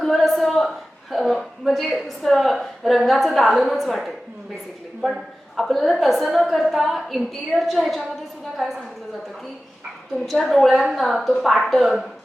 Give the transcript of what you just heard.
घर असं म्हणजे नुसतं रंगाचं दालनच वाटेल बेसिकली. पण आपल्याला तसं न करता इंटिरियरच्या ह्याच्यामध्ये सुद्धा काय सांगितलं जातं की तुमच्या डोळ्यांना तो पॅटर्न.